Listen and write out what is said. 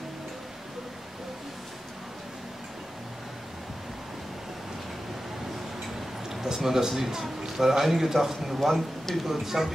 Dass man das sieht. Weil einige dachten, some.